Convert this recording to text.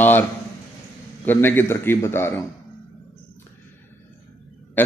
करने की तरकीब बता रहा हूँ।